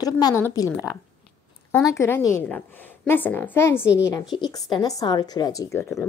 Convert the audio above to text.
Mən onu bilmirəm. Ona görə nə edirəm? Məsələn, fərz eləyirəm ki, x dənə sarı kürəcik götürülüm.